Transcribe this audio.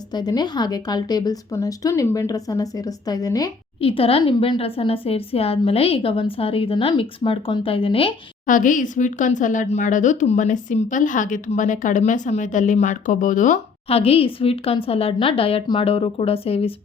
ಇದ್ದೀನಿ. ಹಾಗೆ 1/4 ಟೇಬಲ್ ಸ್ಪೂನಷ್ಟು ನಿಂಬೆಹಣ್ಣು ರಸನ ಸೇರಿಸ್ತಾ ಇದ್ದೀನಿ. ಈ ಥರ ನಿಂಬೆಹಣ್ಣು ರಸನ ಸೇರಿಸಿ ಆದಮೇಲೆ ಈಗ ಒಂದು ಸಾರಿ ಇದನ್ನು ಮಿಕ್ಸ್ ಮಾಡ್ಕೊತಾ ಇದ್ದೀನಿ. ಹಾಗೆ ಈ sweet corn salad ಮಾಡೋದು ತುಂಬಾ ಸಿಂಪಲ್, ಹಾಗೆ ತುಂಬಾ ಕಡಿಮೆ ಸಮಯದಲ್ಲಿ ಮಾಡ್ಕೋಬೋದು. ಹಾಗೆ ಈ ಸ್ವೀಟ್ ಕಾರ್ನ್ ಸಲಾಡ್ನ ಡಯಟ್ ಮಾಡೋರು ಕೂಡ ಸೇವಿಸ್ಬೋದು.